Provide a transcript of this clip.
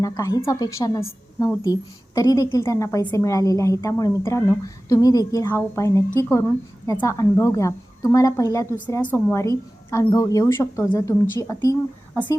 काहीच अपेक्षा नव्हती तरी देखील त्यांना पैसे मिळालेले आहेत. त्यामुळे मित्रांनो, तुम्ही देखील हा उपाय नक्की करून याचा अनुभव घ्या. तुम्हाला पहिल्या दुसऱ्या सोमवारी अनुभव येऊ शकतो. जर तुमची असीम.